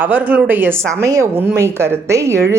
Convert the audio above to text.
அவர்களுடைய சமய உண்மை கருத்தை.